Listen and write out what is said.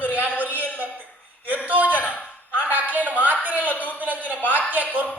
ಯಾನ್ ಒರಿಯೆಂದತ್ತು ಎತ್ತೋ ಜನ ಆಂಡ ಅಕ್ಲೇನ ಮಾತಿರೆಲ್ಲ ತೂಪಿನಂಚಿನ ಬಾಕ್ಯ ಕೊರ್ಪು.